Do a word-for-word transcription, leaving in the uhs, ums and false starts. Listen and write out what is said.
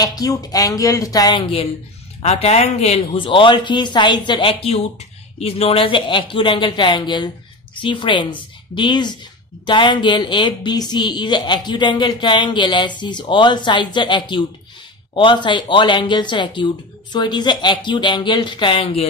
Acute angled triangle. A triangle whose all three sides are acute is known as an acute angle triangle. See friends, this triangle A B C is an acute angle triangle as its all sides are acute. All side, all angles are acute. So it is an acute angled triangle.